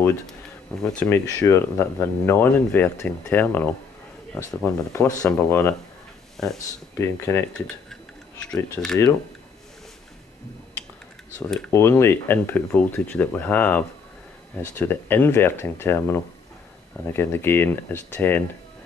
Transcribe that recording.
We've got to make sure that the non-inverting terminal, that's the one with the plus symbol on it, it's being connected straight to zero. So the only input voltage that we have is to the inverting terminal, and again the gain is 10.